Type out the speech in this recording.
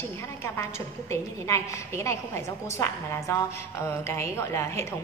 Trình HSK3 chuẩn quốc tế như thế này thì cái này không phải do cô soạn mà là do cái gọi là hệ thống.